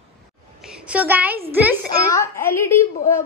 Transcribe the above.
So guys, this is LED.